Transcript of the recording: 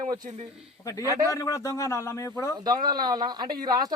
వచ్చింది? ఒక డిఎఫ్ గారిని కూడా దొంగ అనాలా మేము ఇప్పుడు? దొంగ అంటే ఈ రాష్ట్ర.